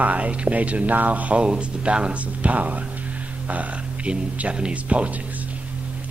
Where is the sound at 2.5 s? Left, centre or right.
Right.